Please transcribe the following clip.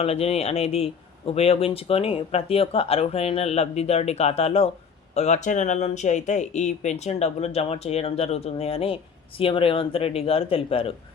అనేది ఉపయోగించుకొని ప్రతి ఒక్క అర్హులైన లబ్ధిదారుడి ఖాతాలో వచ్చే నెల నుంచి అయితే ఈ పెన్షన్ డబ్బులు జమ చేయడం జరుగుతుంది అని సీఎం రేవంత్ రెడ్డి గారు తెలిపారు.